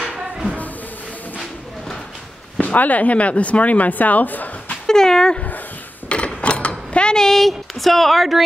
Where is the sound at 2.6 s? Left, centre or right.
Left.